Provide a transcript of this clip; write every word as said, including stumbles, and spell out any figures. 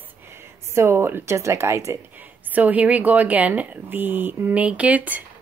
So just like I did. So here we go again, the Naked.